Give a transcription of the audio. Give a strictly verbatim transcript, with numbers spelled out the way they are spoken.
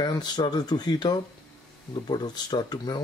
Pan started to heat up, the butter start to melt.